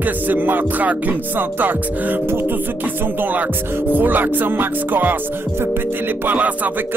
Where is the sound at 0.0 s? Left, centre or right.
Right.